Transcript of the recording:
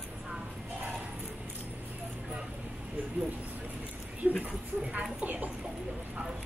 单点红油抄。